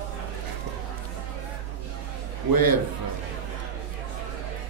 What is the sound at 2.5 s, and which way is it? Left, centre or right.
Speech, right.